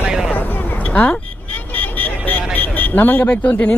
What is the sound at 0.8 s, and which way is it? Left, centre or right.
Vehicle, left.